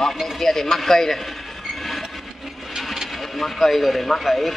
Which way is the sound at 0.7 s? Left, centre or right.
Centre.